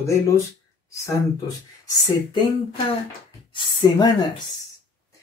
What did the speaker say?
De los santos. 70 semanas.